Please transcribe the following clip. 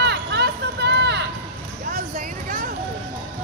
Hustle back! Go, Xander, go!